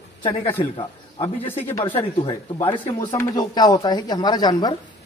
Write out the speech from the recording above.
चने का छिलका। अभी जैसे कि वर्षा ऋतु है तो बारिश के मौसम में जो क्या होता है कि हमारा जानवर